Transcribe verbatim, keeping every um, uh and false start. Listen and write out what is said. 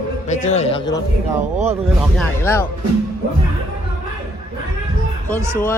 ไม่เจอครับจะรถเราโอ้ยมือออกยากอีกแล้ว คนสวย